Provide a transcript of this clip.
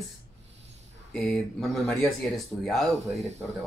Manuel María sí era estudiado, fue director de